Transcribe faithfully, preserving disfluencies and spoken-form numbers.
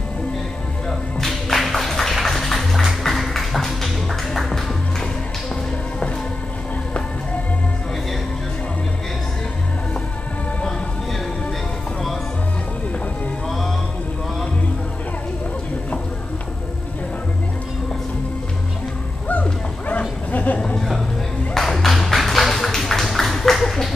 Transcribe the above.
Okay, good job. So again, just from the basic, come here, you make a cross, drop, drop. Good job. Thank you.